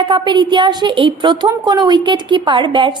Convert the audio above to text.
কাপের ইতিহাসে এই প্রথম কোনো উইকেট কিপার।